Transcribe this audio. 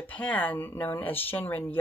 Japan known as Shinrin.